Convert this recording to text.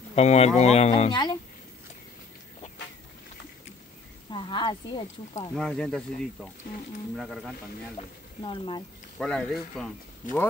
Vamos a ver cómo llama. Geniales. Ajá, así se chupa. No se siente acidito. La garganta, miel. Normal. ¿Cuál es rico?